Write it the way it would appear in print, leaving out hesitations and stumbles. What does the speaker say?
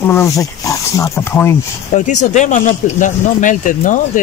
And I was like, that's not the point. But these of them are not melted, no?